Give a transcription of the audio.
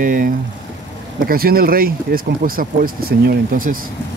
La canción del Rey es compuesta por este señor, entonces.